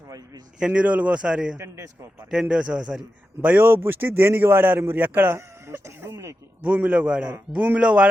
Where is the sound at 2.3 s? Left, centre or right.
Centre; by 6.4 s right.